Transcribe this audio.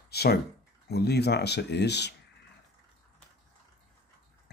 So we'll leave that as it is.